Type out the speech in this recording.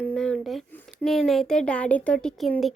ఉండే. నేనైతే డాడీ తోటి కిందికి.